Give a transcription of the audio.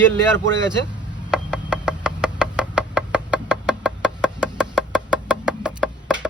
Layer পড়ে গেছে।